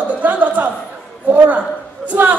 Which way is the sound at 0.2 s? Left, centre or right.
Right.